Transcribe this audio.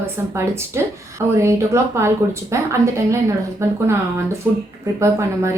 படிச்சுட்டு ஒரு 8 o'clock பால் குடிச்சுப்பேன். அந்த டைமில் என்னோடய ஹஸ்பண்டுக்கும் நான் வந்து ஃபுட் ப்ரிப்பேர் பண்ண மாதிரி.